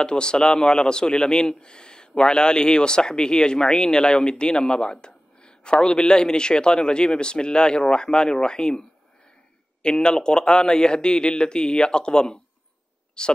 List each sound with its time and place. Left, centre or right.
0.0 s a man's voice: left
9.8 s a man's voice: left